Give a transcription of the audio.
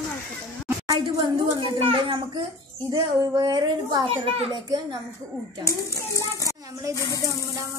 ഇത് വെന്ത് വന്നിട്ടുണ്ട്. നമുക്ക് ഇത് വേറൊരു പാത്രത്തിലേക്ക് നമുക്ക് ഊറ്റാം. നമ്മൾ ഇത് ദമ്മിടാൻ.